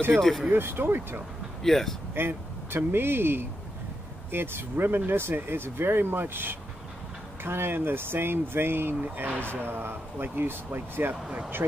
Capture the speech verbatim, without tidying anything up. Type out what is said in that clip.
Be different. You're a storyteller. Yes. And to me, it's reminiscent. It's very much kind of in the same vein as uh, like you like yeah, like Trey.